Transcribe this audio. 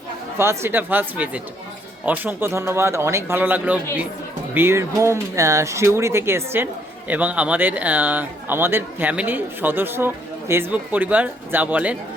এটা first visit. অসংখ্য ধন্যবাদ, অনেক ভালো লাগলো। বীরভূম সিউড়ি থেকে এসছেন এবং আমাদের ফ্যামিলি সদস্য, ফেসবুক পরিবার যা বলেন।